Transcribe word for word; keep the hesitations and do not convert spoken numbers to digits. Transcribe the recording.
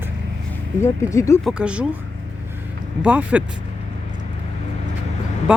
Я підійду, покажу Баффет.